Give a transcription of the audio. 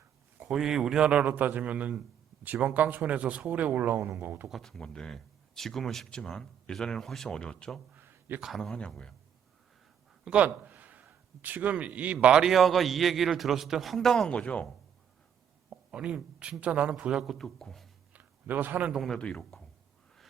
거의 우리나라로 따지면은 지방 깡촌에서 서울에 올라오는 거하고 똑같은 건데 지금은 쉽지만 예전에는 훨씬 어려웠죠. 이게 가능하냐고요. 그러니까 지금 이 마리아가 이 얘기를 들었을 때 황당한 거죠. 아니, 진짜 나는 보잘것도 없고 내가 사는 동네도 이렇고.